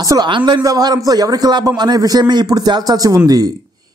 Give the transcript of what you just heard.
అసలు ఆన్లైన్ వ్యవహారంతో ఎవరికి లాభం అనే విషయమే ఇప్పుడు తేల్చాల్సి ఉంది.